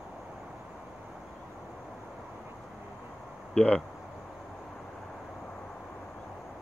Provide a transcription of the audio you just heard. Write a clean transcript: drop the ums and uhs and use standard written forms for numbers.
Yeah.